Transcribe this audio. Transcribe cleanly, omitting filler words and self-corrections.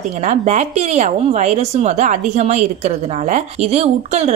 பார்த்தீங்கன்னா பாக்டீரியாவும் வைரஸும் வந்து அதிகமாக இருக்கிறதுனால இது உட்கொள்றது.